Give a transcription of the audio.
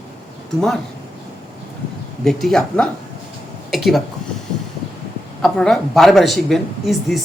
তোমার? ব্যাগটি কি আপনার? একই বাক্য। আপনারা বারে বারে শিখবেন। Is this.